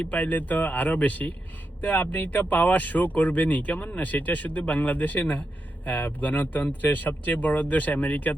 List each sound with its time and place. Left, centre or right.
0.0 s speech: left